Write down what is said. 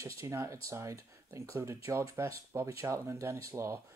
Manchester United side that included George Best, Bobby Charlton and Denis Law.